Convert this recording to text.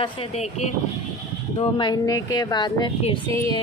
से देखिए 2 महीने के बाद में फिर से ये।